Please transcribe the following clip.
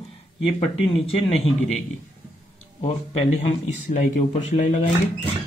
ये पट्टी नीचे नहीं गिरेगी। और पहले हम इस सिलाई के ऊपर सिलाई लगाएंगे।